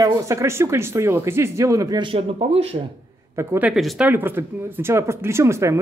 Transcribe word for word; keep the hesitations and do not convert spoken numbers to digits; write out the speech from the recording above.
Я сокращу количество елок, и здесь сделаю, например, еще одну повыше. Так вот, опять же, ставлю просто, сначала просто для чего мы ставим?